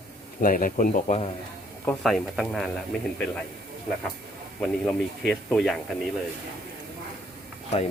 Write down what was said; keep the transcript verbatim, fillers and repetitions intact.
หลายๆคนบอกว่าก็ใส่มาตั้งนานแล้วไม่เห็นเป็นไรนะครับ วันนี้เรามีเคสตัวอย่างคันนี้เลย ใส่